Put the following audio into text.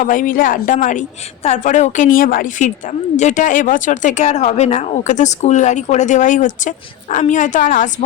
সবাই মিলে আড্ডা মারি, তারপরে ওকে নিয়ে বাড়ি ফিরতাম, যেটা এবছর থেকে আর হবে না। ওকে তো স্কুল গাড়ি করে দেওয়াই হচ্ছে, আমি হয়তো আর আসবো।